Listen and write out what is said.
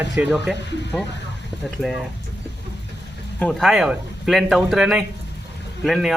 છે જોકે હું એટલે શું થાય હવે, પ્લેન તો ઉતરે નહીં પ્લેનની.